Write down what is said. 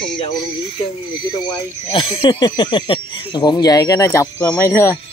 Con dầu luôn gì chân gì chứ tao quay. Phụng về cái nó chọc mấy đứa.